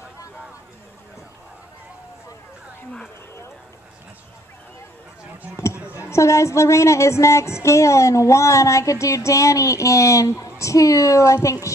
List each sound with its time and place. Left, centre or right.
5.9 s speech: left